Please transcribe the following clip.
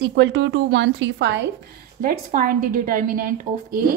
Equal to 2 1 3 5. Let's find the determinant of A.